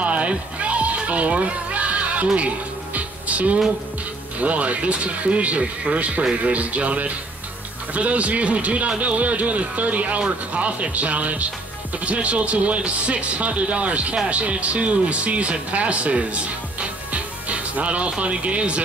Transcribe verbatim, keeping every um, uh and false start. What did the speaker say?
Five, four, three, two, one. This concludes your first break, ladies and gentlemen. And for those of you who do not know, we are doing the thirty hour coffin challenge. The potential to win six hundred dollars cash and two season passes. It's not all fun and games, though.